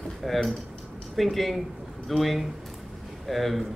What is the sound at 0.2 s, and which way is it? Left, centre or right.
A man's voice, centre.